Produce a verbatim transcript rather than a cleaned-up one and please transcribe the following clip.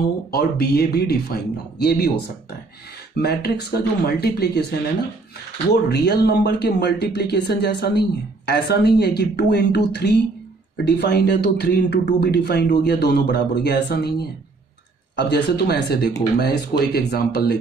हो और बी ए भी डिफाइंड ना हो, ये भी हो सकता है। मैट्रिक्स का जो मल्टीप्लिकेशन है ना, वो रियल नंबर के मल्टीप्लिकेशन जैसा नहीं है। ऐसा नहीं है कि two into three defined है तो three into two भी डिफाइंड हो गया, दोनों बराबर हो गया, ऐसा नहीं है। अब जैसे तुम ऐसे देखो, मैं इसको एक एग्जांपल ले।